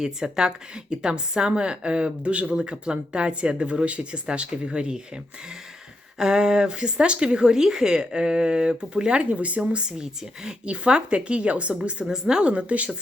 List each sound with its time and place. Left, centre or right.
0.0 s speech: centre
6.1 s speech: centre; by 9.6 s right
9.7 s speech: right
12.0 s a woman's voice: centre
12.5 s speech: right